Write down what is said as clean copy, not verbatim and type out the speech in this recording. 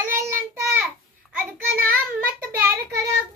ಇಲ್ಲ ಅಂತ. ಅದಕ್ಕ ನಾ ಮತ್ತ ಬ್ಯಾರೆ ಕಡೆ.